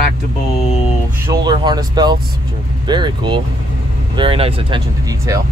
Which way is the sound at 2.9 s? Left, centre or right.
Centre.